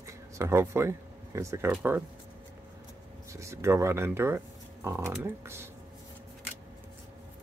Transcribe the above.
So hopefully, here's the code card. Let's just go right into it. Onix.